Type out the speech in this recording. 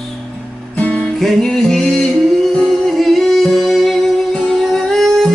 Can you hear?